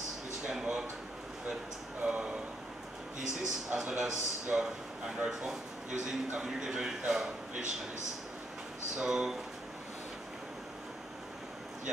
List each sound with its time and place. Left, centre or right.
0.5 s speech: centre
2.0 s speech: centre
3.7 s speech: centre
8.9 s speech: centre